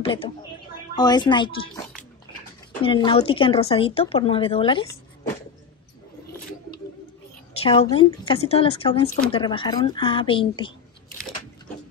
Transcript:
Completo. Oh, es Nike. Miren, Náutica en rosadito por $9. Calvin, casi todas las Calvins como que rebajaron a 20.